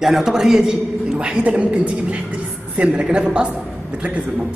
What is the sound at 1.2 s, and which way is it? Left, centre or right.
A woman's voice, centre.